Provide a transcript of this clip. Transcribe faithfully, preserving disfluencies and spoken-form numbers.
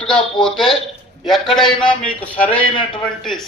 పోతే ఎక్కడైనా మీకు సరైనటువంటి.